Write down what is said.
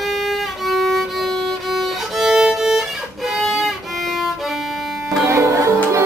(no speech)